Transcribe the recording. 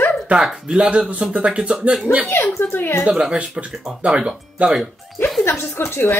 Tak, villager to są te takie co... No, nie. No wiem, kto to jest. No dobra, weź, poczekaj. O, dawaj go, dawaj go. Jak ty tam przeskoczyłeś?